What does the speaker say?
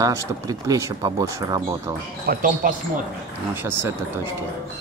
Да, чтобы предплечье побольше работало. Потом посмотрим. Ну, сейчас с этой точки.